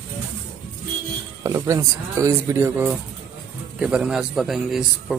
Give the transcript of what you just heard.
Hello friends, तो इस video को के बारे में आज बताएंगे। इस।